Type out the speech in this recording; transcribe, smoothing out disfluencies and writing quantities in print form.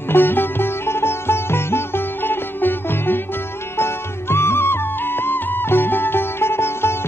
(no speech)